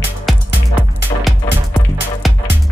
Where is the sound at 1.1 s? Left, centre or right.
Centre.